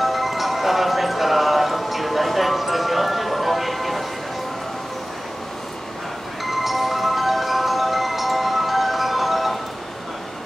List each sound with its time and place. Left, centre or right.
0.0 s music: centre
6.4 s music: centre